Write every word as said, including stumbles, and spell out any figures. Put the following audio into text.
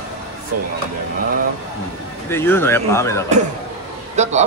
そうなんだよな。で言うのはやっぱ雨だから。だと。